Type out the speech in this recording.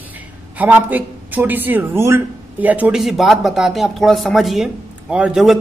हम आपको एक छोटी सी रूल या छोटी सी बात बताते हैं, आप थोड़ा समझिए और जरूरत।